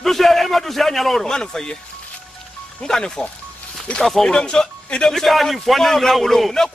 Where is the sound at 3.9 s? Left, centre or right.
Left.